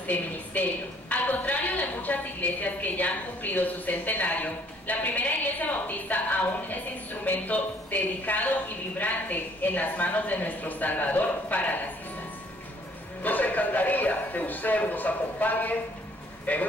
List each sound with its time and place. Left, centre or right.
0.0 s a woman's voice: left
13.2 s a woman's voice: left